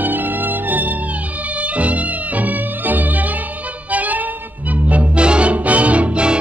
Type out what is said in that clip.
(no speech)